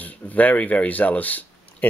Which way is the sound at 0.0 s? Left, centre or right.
Left.